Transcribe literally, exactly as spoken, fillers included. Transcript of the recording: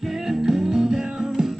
Can't cool down.